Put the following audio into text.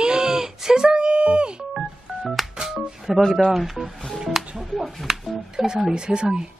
세상에! 대박이다. 세상에, 세상에.